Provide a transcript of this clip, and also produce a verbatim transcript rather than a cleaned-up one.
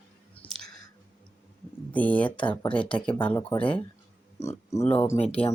দিয়ে তারপরে এটাকে ভালো করে লো মিডিয়াম।